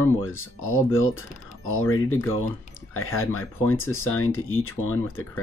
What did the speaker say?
Was all built, all ready to go. I had my points assigned to each one with the correct